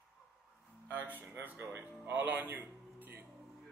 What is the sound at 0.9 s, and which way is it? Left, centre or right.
Speech, right.